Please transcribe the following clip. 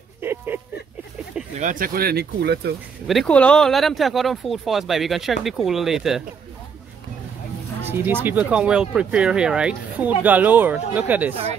You got to check with any cooler too. With the cooler, oh, let them take out them food for us, baby. We can check the cooler later. See, these people come well prepared here, right? Food galore. Look at this.